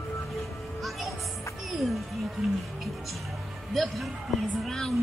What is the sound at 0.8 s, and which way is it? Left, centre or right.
Music, centre.